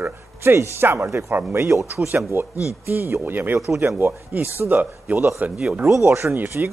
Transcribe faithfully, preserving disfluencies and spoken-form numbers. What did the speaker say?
这下面这块没有出现过一滴油，也没有出现过一丝的油的痕迹。如果是你是一个。